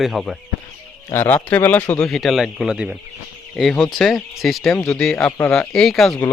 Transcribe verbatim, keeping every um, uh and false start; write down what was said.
হবে। আর রাত্রেবেলা শুধু হিটার লাইটগুলো দিবেন। এই হচ্ছে সিস্টেম। যদি আপনারা এই কাজগুলো।